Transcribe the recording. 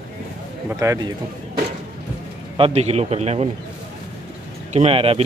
बता दिए तू आधी किलो कर लिया को नहीं कि मैं आ रहा अभी।